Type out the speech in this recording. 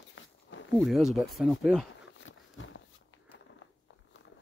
Oh, there's a bit thin up here.